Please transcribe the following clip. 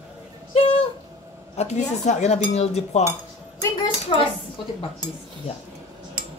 Yeah. At least it's not gonna be Neil Dupois. Fingers crossed. Put it back, please. Yeah.